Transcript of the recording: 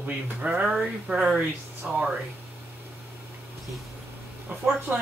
Be very, very sorry. Unfortunately,